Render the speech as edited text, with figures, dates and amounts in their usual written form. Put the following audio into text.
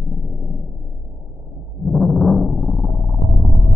(no speech)